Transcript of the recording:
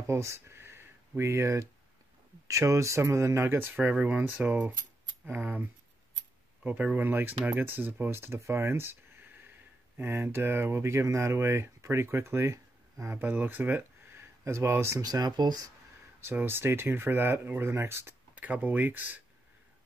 We chose some of the nuggets for everyone, so hope everyone likes nuggets as opposed to the fines. And we'll be giving that away pretty quickly by the looks of it, as well as some samples. So stay tuned for that over the next couple weeks.